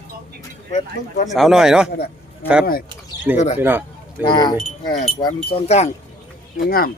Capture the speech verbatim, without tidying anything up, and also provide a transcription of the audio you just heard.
เปิดมึงก่อน สาวน้อยเนาะ ครับ นี่พี่น้องนี่นี่นี่ เออขวัญสองข้าง งาม